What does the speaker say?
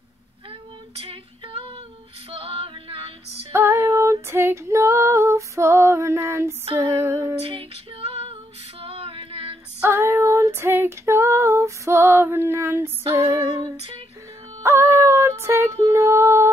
I won't take no for an answer. I won't take no for an answer. I won't take no for an answer. I won't take no for an answer. I won't take no.